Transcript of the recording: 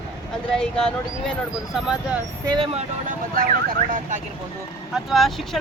ಅಂದರೆ ಈಗ ನೋಡಿ, ನೀವೇ ನೋಡ್ಬೋದು, ಸಮಾಜ ಸೇವೆ ಮಾಡೋಣ ಬದಲಾವಣೆ ತರೋಣ ಅಂತ ಆಗಿರ್ಬೋದು ಅಥವಾ ಶಿಕ್ಷಣ.